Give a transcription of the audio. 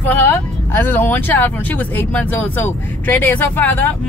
For her as his own child from she was 8 months old. So Trey is her father.